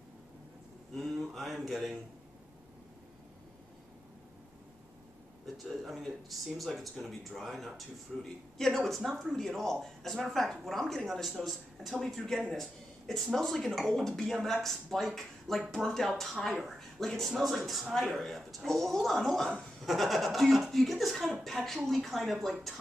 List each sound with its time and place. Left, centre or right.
0.9 s speech: centre
5.7 s speech: centre